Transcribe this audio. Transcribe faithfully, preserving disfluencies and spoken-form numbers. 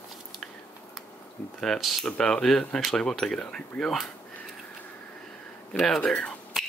That's about it. Actually, I will take it out. Here we go. Get out of there.